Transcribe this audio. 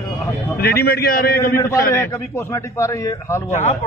Readymade के आ रहे हैं, कभी कॉस्मेटिक आ रहे हैं, ये हाल हुआ है।